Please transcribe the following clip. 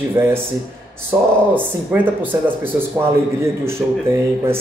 Tivesse só 50% das pessoas com a alegria que o show tem, com